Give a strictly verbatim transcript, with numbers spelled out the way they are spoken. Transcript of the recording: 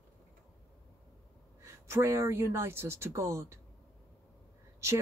Prayer unites us to God.